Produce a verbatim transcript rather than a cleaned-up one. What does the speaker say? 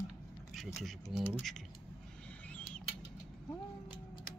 Что я тоже помыл ручки.